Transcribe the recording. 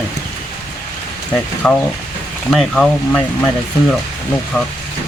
แต่เขาแม่เขาไม่ได้ซื้อหรอกลูกเขา